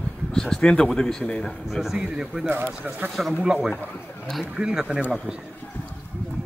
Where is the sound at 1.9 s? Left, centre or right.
Centre.